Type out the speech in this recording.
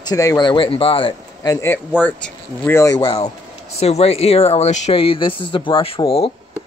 Today when I went and bought it, and it worked really well. So right here, I want to show you, this is the brush roll.